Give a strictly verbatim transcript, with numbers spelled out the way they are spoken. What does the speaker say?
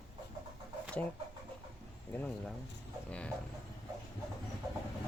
Chink. Ganun lang. Yan.